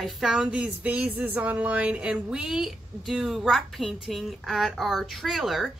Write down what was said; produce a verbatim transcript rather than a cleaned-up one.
I found these vases online, and we do rock painting at our trailer.